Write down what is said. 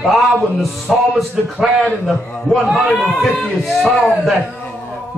When the psalmist declared in the 150th Psalm that